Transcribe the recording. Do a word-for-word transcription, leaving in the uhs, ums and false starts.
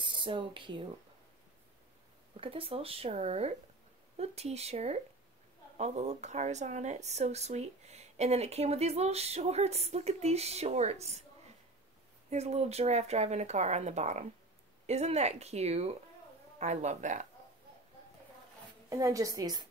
So cute. Look at this little shirt, little t-shirt, all the little cars on it, so sweet. And then it came with these little shorts. Look at these shorts. There's a little giraffe driving a car on the bottom. Isn't that cute? I love that. And then just these